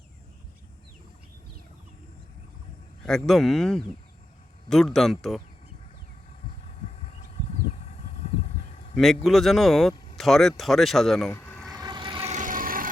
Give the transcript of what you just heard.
একদম দুর্দান্ত। মেঘগুলো যেন থরে থরে সাজানো।